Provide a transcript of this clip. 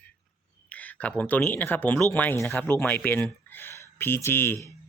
ครับผมตัวนี้นะครับผมลูกไม้นะครับ ลูกไม้เป็น PG